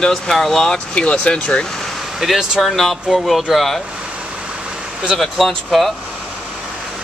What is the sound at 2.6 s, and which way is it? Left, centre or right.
Speech, centre.